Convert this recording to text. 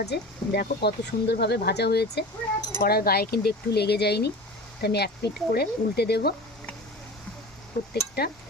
দেখো কত সুন্দরভাবে ভাজা হয়েছে, কড়ার গায়ে কিন্তু একটু লেগে যায়নি। তো আমি এক পিঠ করে উল্টে দেব প্রত্যেকটা।